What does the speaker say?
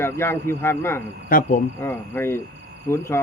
แบบอย่างที่ผ่านมา ครับผม เออ ให้ 02